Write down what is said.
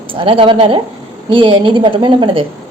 அதான் கவர்னர் நீதிமன்றம் என்ன பண்ணுது?